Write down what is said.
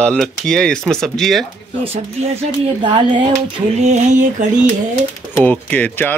दाल रखी है, इसमें सब्जी है? ये सब्जी है सर, ये दाल है, वो छोले हैं, ये कढ़ी है। ओके, चार।